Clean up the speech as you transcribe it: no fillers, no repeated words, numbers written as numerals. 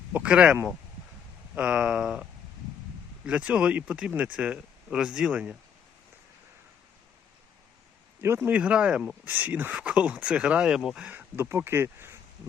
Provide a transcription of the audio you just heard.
Окремо. Для цього і потрібне це розділення. І от ми і граємо, всі навколо це граємо, допоки.